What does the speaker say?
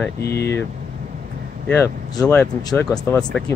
И я желаю этому человеку оставаться таким.